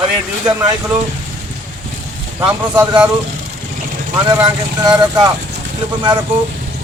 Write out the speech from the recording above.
మరి డివిజన్ నాయకులు రాంప్రసాద్ గారు, మానే రామకృష్ణ గారి యొక్క పిలుపు మేరకు.